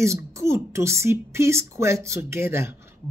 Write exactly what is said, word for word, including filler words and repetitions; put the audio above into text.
It's good to see P Square together.